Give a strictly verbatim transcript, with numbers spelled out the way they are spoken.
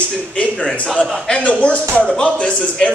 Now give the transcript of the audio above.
In ignorance. And the, and the worst part about this is every